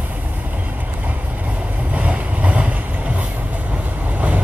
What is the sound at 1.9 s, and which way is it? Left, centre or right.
Vehicle, right.